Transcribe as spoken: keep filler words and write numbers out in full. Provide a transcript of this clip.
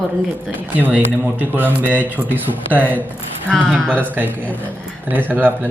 करून घेतोय. हे बघ, इकडे मोठी कोळंबी आहे, छोटी सुकटं आहेत हा. आणि बरंच काही काही आहे. तर हे सगळं आपल्याला.